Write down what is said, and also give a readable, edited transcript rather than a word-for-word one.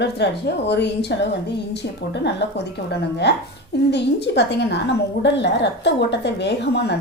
உலர் திராட்சை ஒரு இன்ச் அளவு வந்து இஞ்சியை போட்டு நல்லா கொதிக்க விடணுங்க. இந்த இஞ்சி பார்த்திங்கன்னா நம்ம உடலில் ரத்த ஓட்டத்தை வேகமாக